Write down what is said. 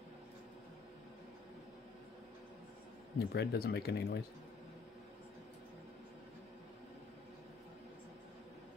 Your bread doesn't make any noise.